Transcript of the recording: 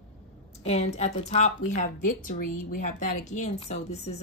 And at the top, we have victory. We have that again. So this is